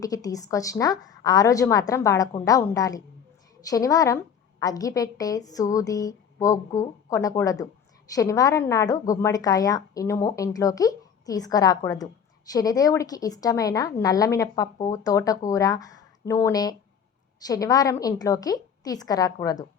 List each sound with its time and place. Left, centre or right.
0.0 s a woman's voice: centre